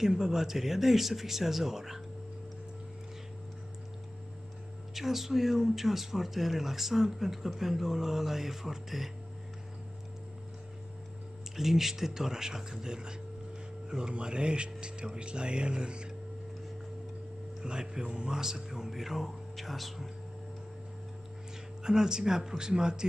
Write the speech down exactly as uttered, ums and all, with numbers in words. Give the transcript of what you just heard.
Schimbă bateria. De aici se fixează ora. Ceasul e un ceas foarte relaxant, pentru că pendulul ăla e foarte liniștitor așa când îl, îl urmărești, te uiți la el, îl, îl ai pe o masă, pe un birou, ceasul. Înălțimea aproximativ.